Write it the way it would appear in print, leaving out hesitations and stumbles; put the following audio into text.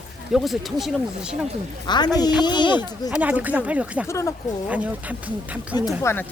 여기서 정신없는 신앙송. 아니, 아니 그냥 빨리 와, 그냥. 틀어놓고. 아니요, 단풍 유튜브 하나.